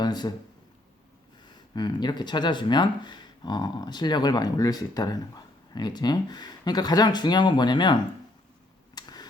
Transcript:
연습. 이렇게 찾아주면 실력을 많이 올릴 수 있다라는 거야. 알겠지? 그러니까 가장 중요한 건 뭐냐면